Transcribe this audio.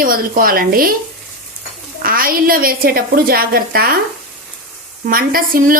వదులుకోవాలండి. ఆయిల్లో వేసేటప్పుడు జాగ్రత్త, మంట సిమ్లో.